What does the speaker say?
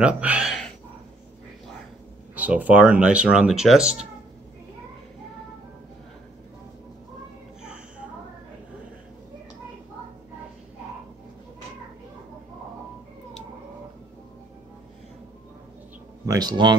Up. So far, nice around the chest. Nice long